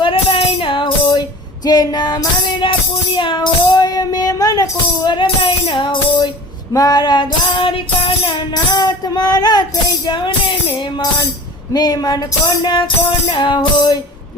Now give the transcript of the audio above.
કુંવરબાઈના હોય. જેના મામેરા પૂર્યા હોય, મહેમાન કુંવરબાઈના હોય. મારા દ્વારિકાના નાથ, મારા થઈ જાવ ને મહેમાન. મહેમાન કોના કોના હોય?